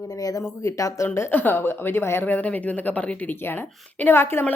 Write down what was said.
പിന്നെ വേദമൊക്കെ കിട്ടാത്തതുകൊണ്ട് അവർ വയറുവേദന വരുമെന്നൊക്കെ പറഞ്ഞിട്ടിരിക്കുകയാണ്. പിന്നെ ബാക്കി നമ്മൾ.